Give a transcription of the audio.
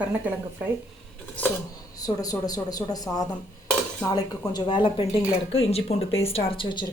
கருணக்கிழங்கு fry. So சுட சுட சுட சுட சாதம். நாளைக்கு கொஞ்சம் வேலை பெண்டிங்கில் இருக்குது. இஞ்சி பூண்டு பேஸ்ட் அரைச்சி வச்சுருக்கேன்.